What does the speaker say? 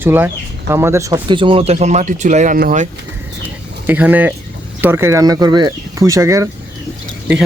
চুলায় আমাদের সব কিছু মূলত এখন মাটির চুলায় রান্না হয়। এখানে তরকারি রান্না করবে পুঁই শাকের।